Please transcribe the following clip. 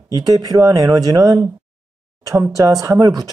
이때 필요한 에너지는 첨자 3을 붙여.